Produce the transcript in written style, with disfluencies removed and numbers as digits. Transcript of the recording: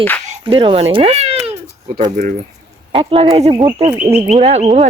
বেরো মানে না। কোথায় বেরোবে? এক লাগাই যে ঘুরতে ঘোরা ঘোরা।